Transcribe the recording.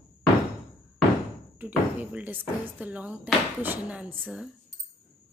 Today we will discuss the long type question answer.